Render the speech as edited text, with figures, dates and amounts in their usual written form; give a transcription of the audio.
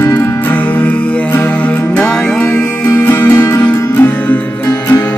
(no speech)